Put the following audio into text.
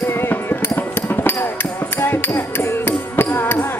சகலை.